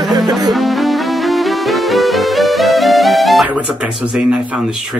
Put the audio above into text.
Alright, what's up guys? So Zane and I found this trick.